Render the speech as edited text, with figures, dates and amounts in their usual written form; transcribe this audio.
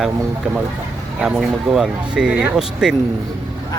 Among maguwang si Austin.